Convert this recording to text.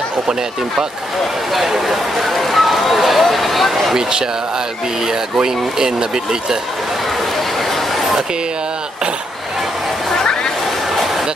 Open air theme park, which I'll be going in a bit later. Okay,